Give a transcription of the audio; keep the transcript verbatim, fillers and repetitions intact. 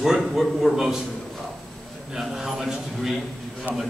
We're, we're, we're mostly the problem. Now, how much degree, how much.